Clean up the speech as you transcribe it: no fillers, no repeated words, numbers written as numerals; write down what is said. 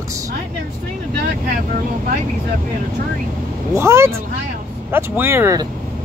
I ain't never seen a duck have their little babies up in a tree. What? A little house. That's weird.